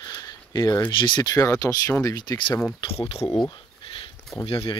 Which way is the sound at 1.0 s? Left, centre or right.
Left.